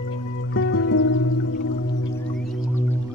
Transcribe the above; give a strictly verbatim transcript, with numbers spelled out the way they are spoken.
(no speech)